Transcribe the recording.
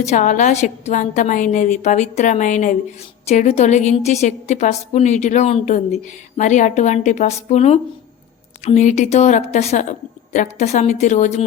చాలా శక్తివంతమైనవి, పవిత్రమైనవి. చెడు తొలగించి శక్తి పసుపు నీటిలో ఉంటుంది. మరి అటువంటి పసుపును నీటితో రక్త సమితి రోజు.